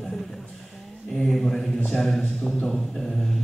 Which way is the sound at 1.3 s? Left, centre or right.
Centre.